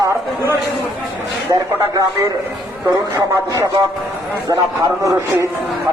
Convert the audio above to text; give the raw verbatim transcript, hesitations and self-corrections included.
দেড়কোটা গ্রামের তরুণ সমাজ সেবক জনাব হারুনুর রশিদ।